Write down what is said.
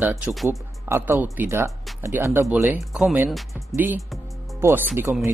Cukup atau tidak? Jadi Anda boleh komen di post di komunitas.